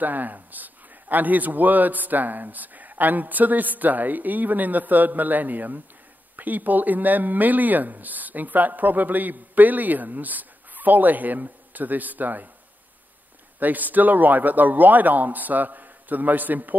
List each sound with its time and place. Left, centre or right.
0.0 s speech: right
13.6 s speech: right